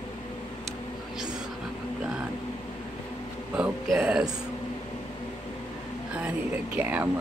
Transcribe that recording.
Son of a gun. Focus. I need a camera.